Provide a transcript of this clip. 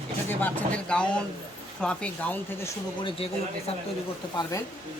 এটা দিয়ে বাচ্চাদের gown, fluffy gown থেকে শুরু করে যে কোনো ড্রেসআপ তৈরি করতে পারবেন।